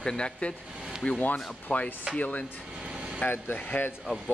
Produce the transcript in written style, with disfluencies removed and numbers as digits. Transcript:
Connected. We want to apply sealant at the heads of